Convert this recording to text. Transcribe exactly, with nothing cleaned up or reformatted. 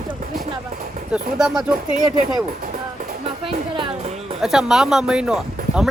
કૃષ્ણાબા. તો સુદામા ચોક થી અહીંયા ઠેઠ આવ્યો? હા, માં ફાઈન ઘરે આવે. અચ્છા, મામા મહિનો. હમણાં.